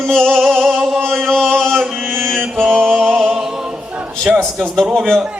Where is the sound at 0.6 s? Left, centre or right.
Centre.